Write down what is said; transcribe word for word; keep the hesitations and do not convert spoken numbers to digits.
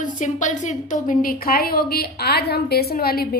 Simple सी तो भिंडी खाई होगी, आज हम बेसन वाली भिंडी।